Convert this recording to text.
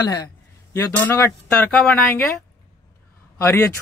है, ये दोनों का तड़का बनाएंगे। और ये।